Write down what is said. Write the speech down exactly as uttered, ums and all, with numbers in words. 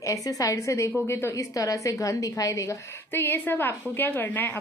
ऐसे साइड से देखोगे तो इस तरह से घन दिखाई देगा। तो ये सब आपको क्या करना है।